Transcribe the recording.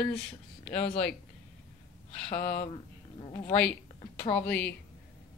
I was like, right, probably.